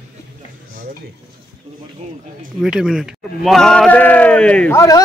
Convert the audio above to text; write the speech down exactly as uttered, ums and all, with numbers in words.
Wait a minute. Mahadev.